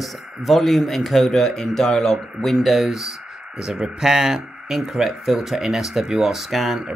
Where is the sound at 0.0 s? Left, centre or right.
Centre.